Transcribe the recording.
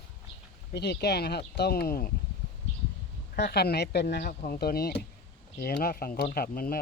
วิธีแก้นะครับ ต้อง ถ้าคันไหนเป็นนะครับ ของตัวนี้ เห็นว่าฝั่งคนขับมันไม่